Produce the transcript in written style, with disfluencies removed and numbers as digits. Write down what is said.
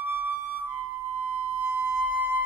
(no speech)